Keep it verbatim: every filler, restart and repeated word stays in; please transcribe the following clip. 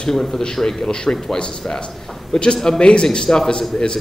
Two in for the shrink, it'll shrink twice as fast. But just amazing stuff as it, as it